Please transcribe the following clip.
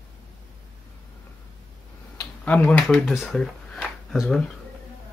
I'm going to show you this side as well.